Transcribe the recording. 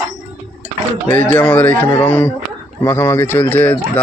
এই যে আমাদের এখানে রং মাখামাখি চলছে।